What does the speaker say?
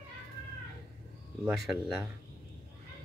মাশাল্লাহ।